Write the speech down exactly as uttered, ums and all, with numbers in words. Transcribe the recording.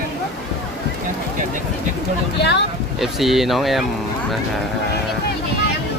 FC น้องแอมนะฮะ